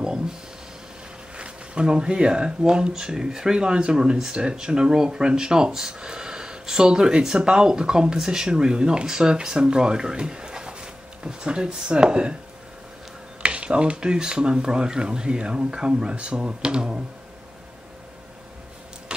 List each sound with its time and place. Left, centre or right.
1.3 s speech: right
13.4 s speech: right